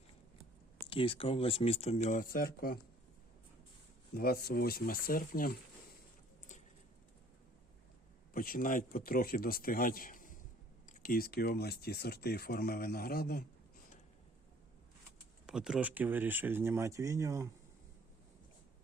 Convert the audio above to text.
Київська область, місто Біла Церква, 28 серпня. Починають потрохи достигати в Київській області сорти і форми винограду. Потрошки вирішив знімати відео.